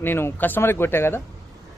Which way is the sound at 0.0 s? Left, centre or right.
Left.